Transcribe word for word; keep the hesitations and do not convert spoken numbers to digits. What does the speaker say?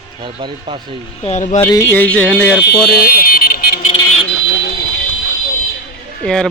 বাড়ির পাশেই। এর বাড়ি এই যে এখানে। এরপরে এর।